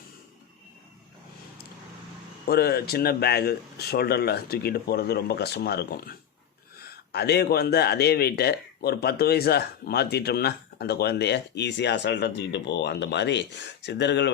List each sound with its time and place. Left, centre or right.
2.5 s speech: left